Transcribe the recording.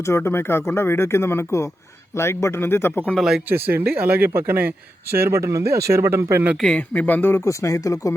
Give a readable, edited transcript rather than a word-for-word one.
చూడటమే కాకుండా వీడియో కింద మనకు లైక్ బటన్ ఉంది, తప్పకుండా లైక్ చేసేయండి. అలాగే పక్కనే షేర్ బటన్ ఉంది, ఆ షేర్ బటన్ పైన నొక్కి మీ బంధువులకు, స్నేహితులకు.